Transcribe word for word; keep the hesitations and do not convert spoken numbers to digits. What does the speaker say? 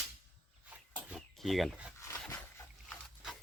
ขี่กัน.